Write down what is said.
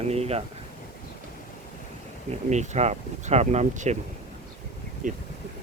อันนี้ก็ มีคราบน้ำเค็ม ติด